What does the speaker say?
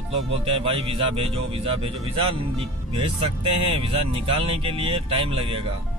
लोग बोलते हैं भाई वीज़ा भेजो, वीज़ा भेजो। वीज़ा भेज सकते हैं, वीज़ा निकालने के लिए टाइम लगेगा।